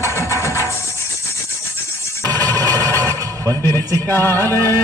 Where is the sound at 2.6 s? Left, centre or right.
Right.